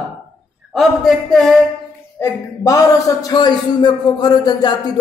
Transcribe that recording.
अब देखते हैं 1206 ईस्वी में खोखरो जनजाति।